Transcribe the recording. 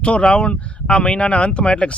Round આ મહિનાના અંતમાં એટલે.